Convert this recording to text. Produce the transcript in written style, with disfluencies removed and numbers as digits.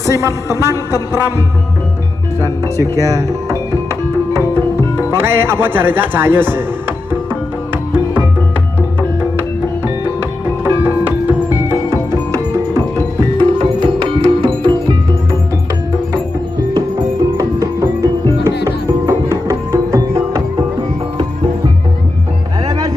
Siman tenang, tentram, dan juga pokoknya apa jare Cak Jayus ya.